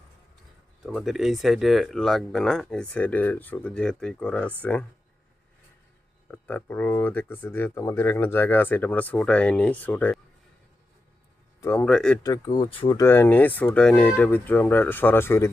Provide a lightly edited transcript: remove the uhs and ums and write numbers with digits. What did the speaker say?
তো আমাদের এই সাইডে লাগবে না, এই সাইডে শুধু যেহেতুই করা আছে। তারপরও দেখতেছি যেহেতু আমাদের এখানে জায়গা আছে, এটা আমরা ছোটাই নিই, ছোটাই। তো আমরা এটাকেও ছোটাই নিই, এটার ভিতরে আমরা সরাসরি।